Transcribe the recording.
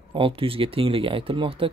600 ga tengligi aytilmoqda.